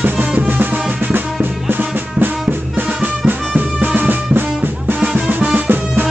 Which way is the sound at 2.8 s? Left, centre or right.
Right.